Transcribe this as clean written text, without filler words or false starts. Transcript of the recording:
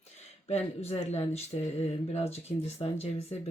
Ben üzerlerine işte birazcık Hindistan cevizi,